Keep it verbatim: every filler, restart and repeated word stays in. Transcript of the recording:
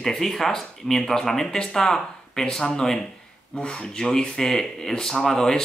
Te fijas, mientras la mente está pensando en, uff, yo hice el sábado esto,